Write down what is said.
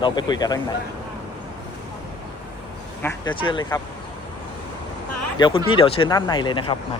เราไปคุยกันข้างใน นะเดี๋ยวเชิญเลยครับ เดี๋ยวคุณพี่เดี๋ยวเชิญด้านในเลยนะครับมา